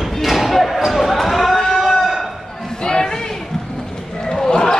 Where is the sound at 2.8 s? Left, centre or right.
Left.